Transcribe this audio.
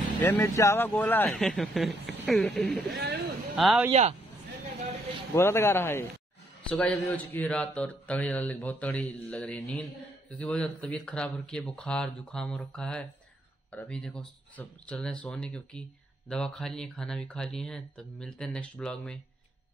ये मिर्चावा गोला है। हाँ भैया गोला लगा रहा है। सो गाइस अभी हो चुकी है रात और तगड़ी बहुत तगड़ी लग रही है नींद, क्योंकि बहुत ज़्यादा तबीयत खराब हो रखी है, बुखार जुकाम हो रखा है। और अभी देखो सब चल रहे हैं सोने, क्योंकि दवा खा ली है, खाना भी खा लिए हैं। तो मिलते हैं नेक्स्ट ब्लॉग में।